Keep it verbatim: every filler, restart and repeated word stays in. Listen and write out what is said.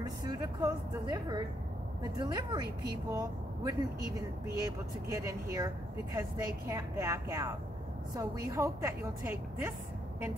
Pharmaceuticals delivered, the delivery people wouldn't even be able to get in here because they can't back out. So we hope that you'll take this.